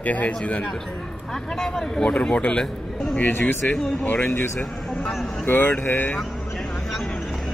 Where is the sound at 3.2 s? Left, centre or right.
Left.